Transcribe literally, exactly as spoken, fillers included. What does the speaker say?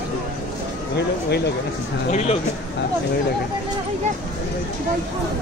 वही लोग वही लोग है ना, वही लोग हैं, वही लोग हैं।